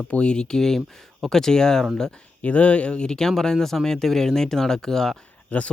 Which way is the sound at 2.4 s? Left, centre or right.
Left.